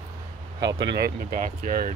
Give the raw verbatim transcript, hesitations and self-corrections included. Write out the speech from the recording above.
Helping him out in the backyard.